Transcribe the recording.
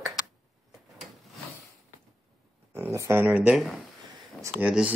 And the fan right there. So yeah, this